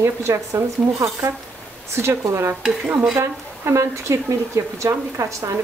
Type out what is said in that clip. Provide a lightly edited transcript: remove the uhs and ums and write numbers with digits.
Yapacaksanız muhakkak sıcak olarak dökün ama ben hemen tüketmelik yapacağım. Birkaç tane.